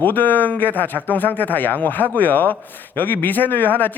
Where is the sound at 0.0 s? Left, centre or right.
Left.